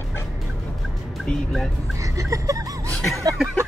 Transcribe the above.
Tea glass.